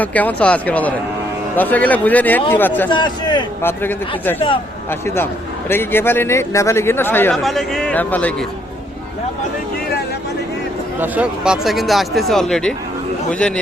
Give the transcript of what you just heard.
কেমন চাও আজকের বাজারে? দর্শক গেলে বুঝে নিন কি বাচ্চা, মাত্র কিন্তু 85 80 দাম। এটা কি গেপালি নেই নেপালি গির না সাইয়াল? নেপালি গির। দর্শক বাচ্চা কিন্তু আসতেছে অলরেডি, বুঝে নিয়ে।